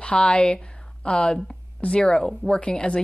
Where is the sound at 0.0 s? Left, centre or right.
Left.